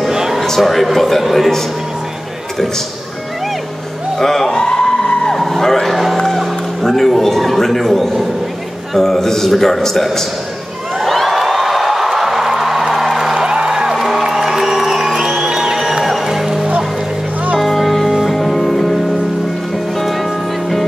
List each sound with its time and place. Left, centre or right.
0.1 s a sound: centre
0.6 s speech: centre
4.2 s music: centre
5.4 s vehicle: centre
6.1 s music: centre
8.9 s a man's voice: centre
11.1 s music: centre
13.5 s music: centre
13.9 s music: centre
17.6 s music: centre
20.0 s music: centre